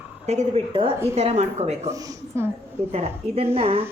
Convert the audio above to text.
ತೆಗೆದುಬಿಟ್ಟು ಈ ಥರ ಮಾಡ್ಕೋಬೇಕು. ಈ ಥರ ಇದನ್ನು.